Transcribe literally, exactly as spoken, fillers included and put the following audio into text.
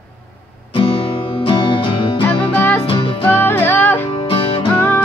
Everybody's looking for love.